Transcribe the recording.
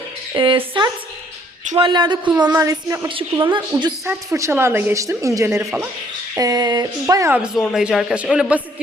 Sert tuvallerde kullanılan, resim yapmak için kullanılan ucu sert fırçalarla geçtim. İnceleri falan. Bayağı bir zorlayıcı arkadaşlar. Öyle basit.